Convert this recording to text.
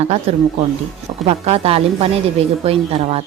తురుముకోండి. ఒక పక్క తాలింపు అనేది వేగిపోయిన తర్వాత.